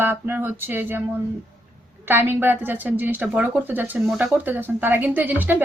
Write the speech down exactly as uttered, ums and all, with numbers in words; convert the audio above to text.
আপনার হচ্ছে যেমন টাইমিং বাড়াতে যাচ্ছেন, জিনিসটা বড় করতে যাচ্ছেন, মোটা করতে যাচ্ছেন, তারা কিন্তু এই জিনিসটা।